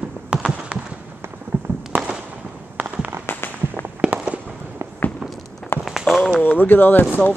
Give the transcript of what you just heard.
Oh, look at all that sulfur.